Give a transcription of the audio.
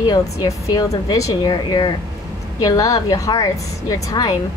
Your field of vision, your love, your heart, your time.